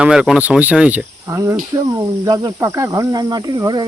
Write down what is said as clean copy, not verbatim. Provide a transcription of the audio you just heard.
গ্রামের কোনো সমস্যা হয়েছে? যাদের পাকা ঘর নাই, মাটির ঘরে।